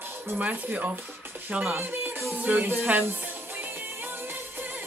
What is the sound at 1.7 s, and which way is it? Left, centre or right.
Music, right.